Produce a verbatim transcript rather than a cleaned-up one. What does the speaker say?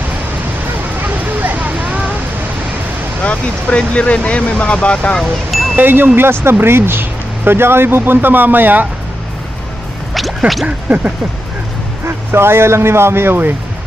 Uh, kids friendly rin eh, may mga bata oh. Ayun yung glass na bridge. So diyan kami pupunta mamaya. So ayaw lang ni Mami oh eh.